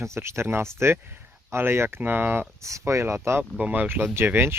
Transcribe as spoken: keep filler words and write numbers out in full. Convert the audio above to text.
czternasty, ale jak na swoje lata, bo ma już lat dziewięć,